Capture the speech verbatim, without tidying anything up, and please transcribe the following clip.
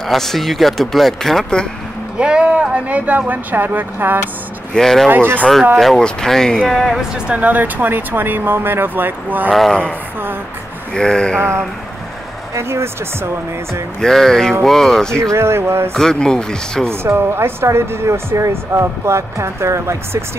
I see you got the Black Panther. Yeah, I made that when Chadwick passed. Yeah, that was hurt. Thought, that was pain. Yeah, it was just another twenty twenty moment of like, what wow. the fuck? Yeah. Um, and he was just so amazing. Yeah, he was. He, he really was. Good movies, too. So I started to do a series of Black Panther, like sixty.